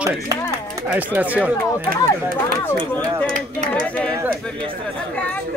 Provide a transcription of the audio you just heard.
A estrazione. Contenti presenti per l'estrazione.